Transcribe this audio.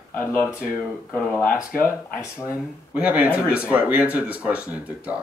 I'd love to go to Alaska, Iceland. We have answered this question. We answered this question in TikTok.